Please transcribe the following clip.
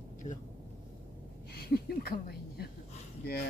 Hello. Yung kamay niya. Yeah.